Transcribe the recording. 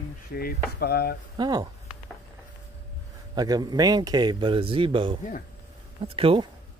Shade spot. Oh. Like a man cave, but a gazebo. Yeah. That's cool.